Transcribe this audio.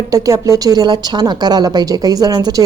वाटतं की आपल्या चेहऱ्याला छान आकार आला पाहिजे. काही जणांचा चेहरा.